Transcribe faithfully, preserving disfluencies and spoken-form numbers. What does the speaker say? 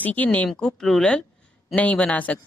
के नेम को प्लूरल नहीं बना सकते।